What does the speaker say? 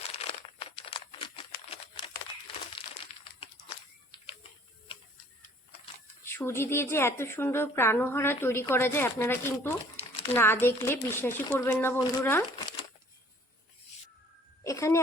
সুজি দিয়ে যে এত সুন্দর প্রাণহারা তৈরি করা যায়, আপনারা কিন্তু না দেখলে বিশ্বাসই করবেন না বন্ধুরা। এখানে।